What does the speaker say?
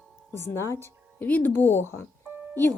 Знать, від Бога. І.